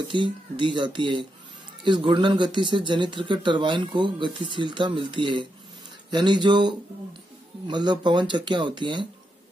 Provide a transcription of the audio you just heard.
गति दी जाती है। इस घूर्णन गति से जनित्र के टरबाइन को गतिशीलता मिलती है। यानी जो मतलब पवन चक्कियां होती हैं।